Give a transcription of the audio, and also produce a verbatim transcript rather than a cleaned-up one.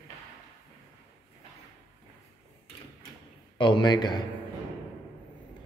Omega.